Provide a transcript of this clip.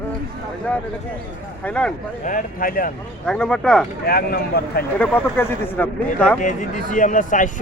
ভাইজান, এটা কি থাইল্যান্ড? হ্যাঁ, থাইল্যান্ড। এক নম্বরটা? এক নম্বর থাইল্যান্ড। এটা কত কেজি দিচ্ছেন আপনি দাম? কেজি দিছি আমরা 400।